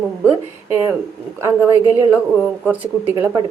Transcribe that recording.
മുമ്പ് അംഗവൈകല്യമുള്ള കുറച്ച് കുട്ടികളെ.